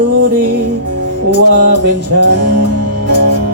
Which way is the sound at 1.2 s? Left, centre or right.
Right.